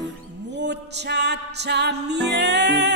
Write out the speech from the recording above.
Muchacha.